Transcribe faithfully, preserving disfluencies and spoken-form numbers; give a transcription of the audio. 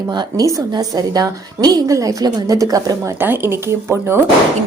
நீ சொன்னா சரிதான், நீ எங்க லைஃப்ல வந்ததுக்கு அப்புறமா தான் இன்னைக்கு என் பொண்ணு.